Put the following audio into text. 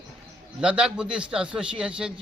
Ladakh Buddhist असोसिएशनची.